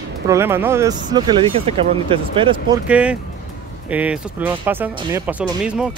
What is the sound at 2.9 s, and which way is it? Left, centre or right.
Speech, centre.